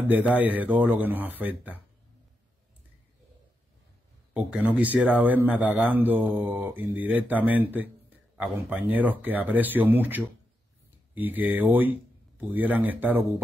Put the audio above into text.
Detalles de todo lo que nos afecta, porque no quisiera verme atacando indirectamente a compañeros que aprecio mucho y que hoy pudieran estar ocupados.